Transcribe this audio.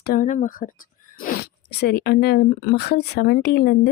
மஹ்ரஜ். சரி, அந்த மஹ்ரஜ் 17லேருந்து.